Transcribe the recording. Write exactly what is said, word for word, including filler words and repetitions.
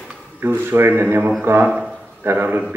Do swear in the name of God that I will.